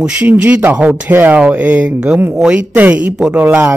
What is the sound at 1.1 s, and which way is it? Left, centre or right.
Speech, right.